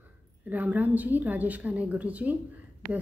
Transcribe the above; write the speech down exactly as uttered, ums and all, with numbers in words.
Ram Ram ji, Rajesh Khanna Guruji. The